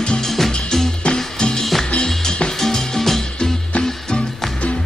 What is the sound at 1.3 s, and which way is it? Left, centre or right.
Music, left.